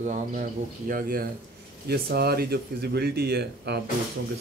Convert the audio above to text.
इंतज़ाम है वो किया गया है। ये सारी जो फिजिबिलिटी है आप दोस्तों के।